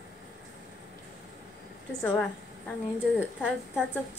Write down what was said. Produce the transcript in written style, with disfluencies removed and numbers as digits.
这手啊，当年就是他这。